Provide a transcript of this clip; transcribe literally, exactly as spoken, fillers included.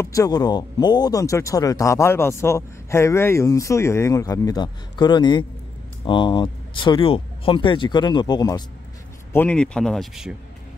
법적으로 모든 절차를 다 밟아서 해외 연수 여행을 갑니다. 그러니 어, 서류, 홈페이지 그런 거 보고 말씀, 본인이 판단하십시오.